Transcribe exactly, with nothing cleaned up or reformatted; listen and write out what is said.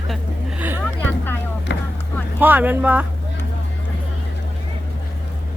ยางตายออก ฮ้อนแมันบ่